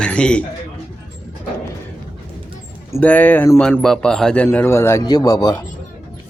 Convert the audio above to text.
જય હનુમાન બાપા, હાજર નરવા રાખજો બાપા.